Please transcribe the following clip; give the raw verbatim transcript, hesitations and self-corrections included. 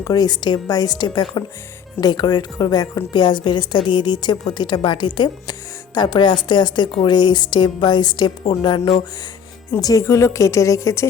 করে step by step এখন decorate করবে। এখন পেঁয়াজ বেরেস্তা দিয়ে দিচ্ছে প্রতিটা বাটিতে। তারপরে আস্তে আস্তে করে step by step অন্যান্য যেগুলো কেটে রেখেছে।